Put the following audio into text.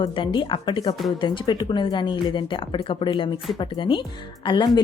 వద్దండి. అప్పటికప్పుడు దంచి పెట్టుకునేది కానీ లేదంటే అప్పటికప్పుడు ఇలా మిక్సీ పట్టుకొని అల్లం.